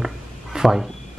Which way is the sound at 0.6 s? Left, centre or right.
Centre.